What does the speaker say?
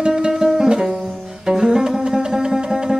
(no speech)